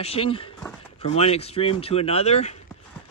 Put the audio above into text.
From one extreme to another.